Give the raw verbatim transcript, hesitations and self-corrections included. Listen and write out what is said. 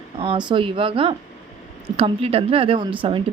So ಇವಾಗ complete ಅಂದರೆ ಅದೇ ಒಂದು ಸೆವೆಂಟಿ.